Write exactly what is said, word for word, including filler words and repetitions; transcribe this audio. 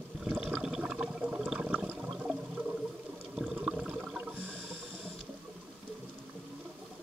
(no speech)